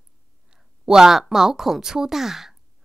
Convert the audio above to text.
我毛孔粗大。